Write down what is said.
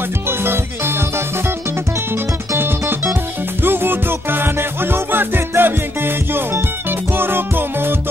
Ndugu tukane oyobwate tabia engeyo okoroka omonto.